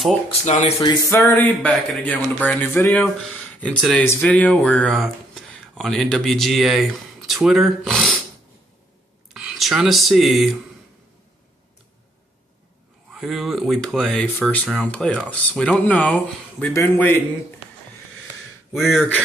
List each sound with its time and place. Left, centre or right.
0.3 s speech: left
0.7 s speech: centre
9.3 s speech: centre
13.1 s speech: centre
18.8 s speech: centre